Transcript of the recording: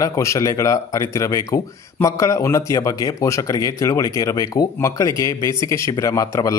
ಕೌಶಲ್ಯಗಳ ಅರಿತಿರಬೇಕು. ಮಕ್ಕಳ ಉನ್ನತಿಯ ಬಗ್ಗೆ ಪೋಷಕರಿಗೆ ತಿಳುವಳಿಕೆ ಇರಬೇಕು. ಮಕ್ಕಳಿಗೆ ಬೇಸಿಗೆ ಶಿಬಿರ ಮಾತ್ರವಲ್ಲ.